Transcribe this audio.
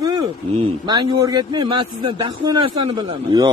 Manga o'rgatmang, men sizdan daho narsani bilaman. Yo'q.